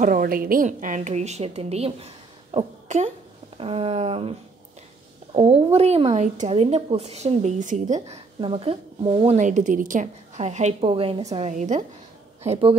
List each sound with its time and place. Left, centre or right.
0.0 s a woman's voice: right